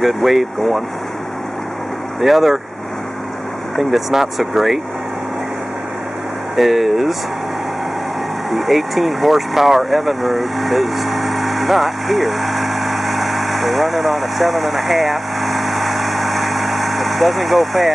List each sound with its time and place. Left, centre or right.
0.0 s speech: centre
2.1 s speech: centre
3.7 s speech: centre
6.5 s speech: centre
8.5 s speech: centre